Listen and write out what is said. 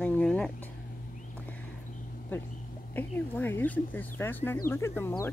Unit. But anyway, isn't this fascinating? Look at the